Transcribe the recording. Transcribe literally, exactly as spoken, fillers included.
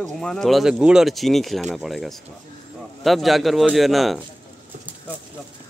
थोड़ा सा गुड़ और चीनी खिलाना पड़ेगा इसको, तब जाकर वो जो है ना।